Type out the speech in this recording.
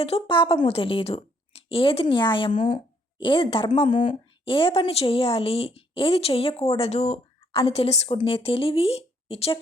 పాపము తెలియదు. ఏది న్యాయము, ఏది ధర్మము, ఏ పని చెయ్యాలి, ఏది చెయ్యకూడదు అని తెలుసుకునే తెలివి, విచక్షణ.